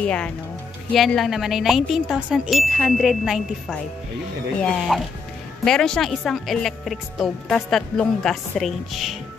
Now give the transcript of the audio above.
Yan lang naman ay 19,895. Ayun, electric. Yan. Meron siyang isang electric stove, tas tatlong gas range.